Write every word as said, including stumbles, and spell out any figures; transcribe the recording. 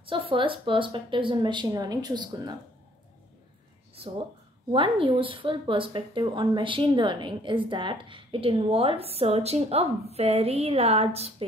So first perspectives in machine learning చూసుకుందాం. So one useful perspective on machine learning is that it involves searching a very large space.